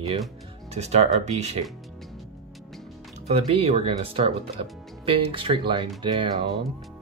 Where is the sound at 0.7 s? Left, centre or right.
Right.